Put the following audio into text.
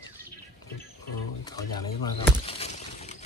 โอ้ย เขาอย่างนี้มาครับ